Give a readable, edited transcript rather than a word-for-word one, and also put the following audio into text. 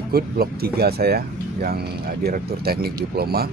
Ikut blok 3 saya yang Direktur Teknik Diploma.